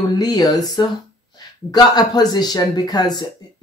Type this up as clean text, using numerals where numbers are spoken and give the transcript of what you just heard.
Leos got a position because